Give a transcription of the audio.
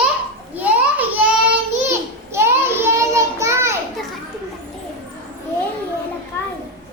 ஏ ஏணி. ஏ ஏலக்காய். ஏ ஏலக்காய்.